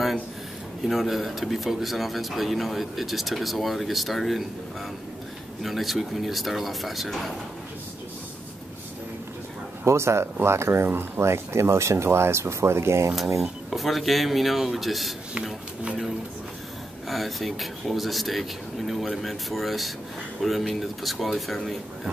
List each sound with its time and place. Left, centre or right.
0.8 s speech: centre
5.6 s speech: centre
9.8 s speech: right
13.4 s speech: centre
17.1 s speech: centre